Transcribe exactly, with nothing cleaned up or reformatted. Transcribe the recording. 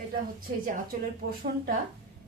এটা হচ্ছে এই যে আঁচলের পোর্শনটা।